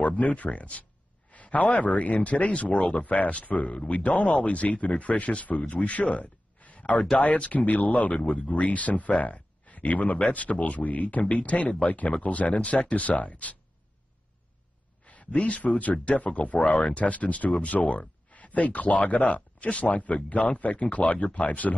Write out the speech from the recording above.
Nutrients. However, in today's world of fast food, we don't always eat the nutritious foods we should. Our diets can be loaded with grease and fat. Even the vegetables we eat can be tainted by chemicals and insecticides. These foods are difficult for our intestines to absorb. They clog it up, just like the gunk that can clog your pipes at